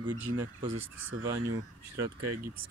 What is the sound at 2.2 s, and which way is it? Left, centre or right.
Speech, right.